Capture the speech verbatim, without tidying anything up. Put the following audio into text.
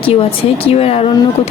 Q আছে, Q এর আর অন্য কোথাও।